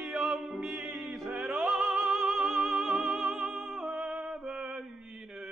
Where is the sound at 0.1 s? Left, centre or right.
Centre.